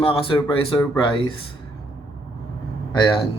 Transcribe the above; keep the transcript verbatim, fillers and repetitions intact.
Mga ka-surprise, surprise. Ayan.